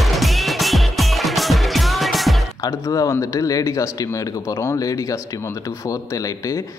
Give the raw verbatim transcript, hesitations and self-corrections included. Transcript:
அடுத்ததாக வந்துட்டு lady costume எடுக்க போகிறோம். லேடி காஸ்டியூம் வந்துட்டு ஃபோர்த் எலைட்டு.